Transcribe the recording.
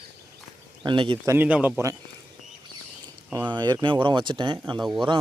அன்றைக்கி தண்ணி தான் விட போகிறேன். அவன் ஏற்கனவே உரம் வச்சுட்டேன். அந்த உரம்.